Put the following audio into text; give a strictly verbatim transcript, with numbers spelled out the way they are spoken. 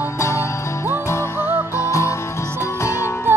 我有可過，相牽。